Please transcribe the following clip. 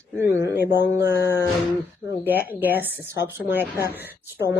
এবং গ্যাস সবসময় একটা স্টমাক।